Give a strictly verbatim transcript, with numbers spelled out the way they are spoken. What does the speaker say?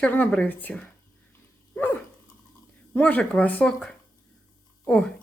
Чорнобривців. Ну, може, квасок. О,